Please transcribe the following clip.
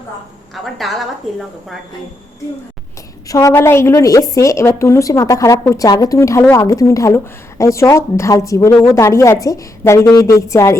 আবার ডাল, আবার তেল লঙ্কা, ঘোড়ার ডিম। সকালবেলা এগুলো এসছে, এবার তনুশ্রী মাথা খারাপ করছে, আগে তুমি ঢালো, আগে তুমি ঢালো, চ ঢালছি বলে ও দাঁড়িয়ে আছে, দাঁড়িয়ে দাঁড়িয়ে দেখছে। আর।